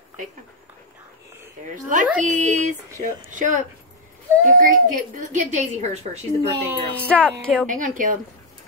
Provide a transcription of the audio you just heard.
There's Lucky's. Show up. Get Daisy hers first. She's the birthday girl. Stop, Caleb. Hang on, Caleb.